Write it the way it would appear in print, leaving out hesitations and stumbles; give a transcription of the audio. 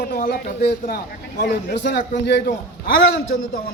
వల్ల పెద్ద ఎత్తున వాళ్ళు నిరసన వ్యక్తం చేయడం, ఆవేదన చెందుతా.